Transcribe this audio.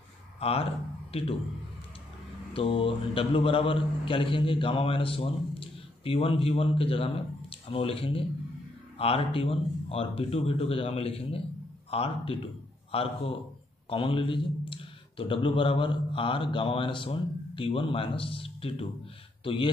R T2। तो W बराबर क्या लिखेंगे, gamma minus 1, P1 V1 के जगह में हम लोग लिखेंगे RT1 और P2 V2 के जगह में लिखेंगे RT2। R को कॉमन ले लीजिए, तो W बराबर R gamma minus 1 T1 minus T2। तो ये।